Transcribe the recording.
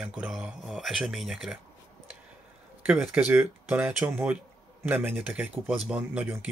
Ilyenkor a eseményekre. Következő tanácsom, hogy ne menjetek egy kupacban nagyon kis.